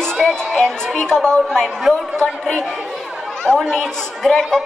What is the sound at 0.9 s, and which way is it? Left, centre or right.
Speech, centre.